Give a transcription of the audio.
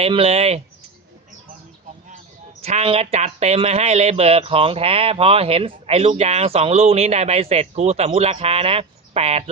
ต็มเลย ช่างก็จัดเต็มมาให้เลยเบิกของแท้พอเห็นไอ้ลูกยางสองลูกนี้ในใบเสร็จครูสมมุติราคานะ